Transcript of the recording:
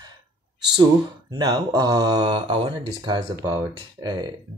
So now I want to discuss about